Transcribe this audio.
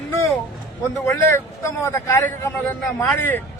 ಇನ್ನೂ ಒಂದು ಒಳ್ಳೆಯ ಉತ್ತಮವಾದ ಕಾರ್ಯಕ್ರಮಗಳನ್ನ ಮಾಡಿ.